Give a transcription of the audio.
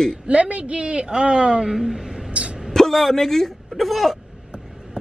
Let me get, Pull out, nigga. What the fuck?